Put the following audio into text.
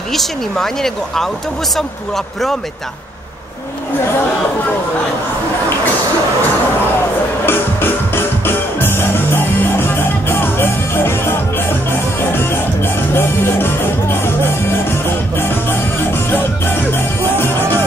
Više ni manje nego autobusom Pula Prometa.